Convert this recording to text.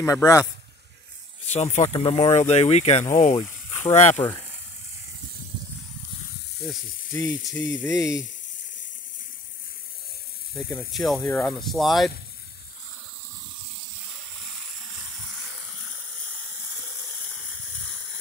My breath. Some fucking Memorial Day weekend. Holy crapper. This is DTV. Taking a chill here on the slide.